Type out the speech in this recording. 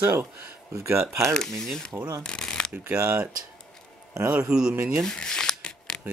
So, we've got Pirate Minion. Hold on. We've got another Hula Minion. We